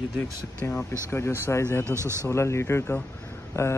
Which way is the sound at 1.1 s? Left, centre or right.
Left.